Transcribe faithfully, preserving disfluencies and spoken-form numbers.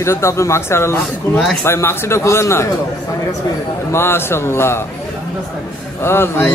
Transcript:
এটা তো আপনার মাস্ক আড়াল ভাই, মাস্কটা খুলেন না। মাশাআল্লাহ।